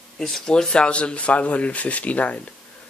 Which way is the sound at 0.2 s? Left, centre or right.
Centre.